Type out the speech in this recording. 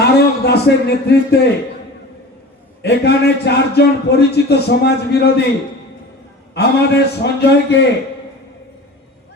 তারক দাসের নেতৃত্বে এখানে চারজন পরিচিত সমাজ বিরোধী আমাদের সঞ্জয়কে।